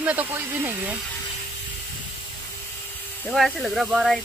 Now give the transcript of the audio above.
में तो कोई भी नहीं है। देखो ऐसे लग रहा 12-1।